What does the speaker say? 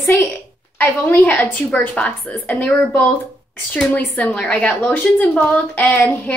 I've only had two Birchboxes, and they were both extremely similar. I got lotions in both and